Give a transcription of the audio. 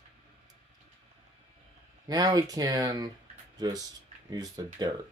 Now we can just use the dirt.